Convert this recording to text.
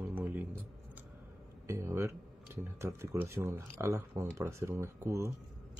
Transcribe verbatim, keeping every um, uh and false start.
Muy muy lindo. Eh, a ver, tiene esta articulación en las alas como para hacer un escudo.